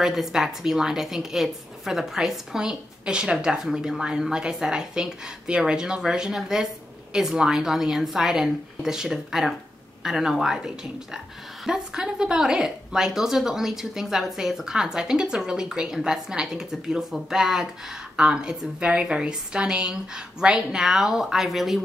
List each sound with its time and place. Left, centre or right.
0.0 s a woman's voice: centre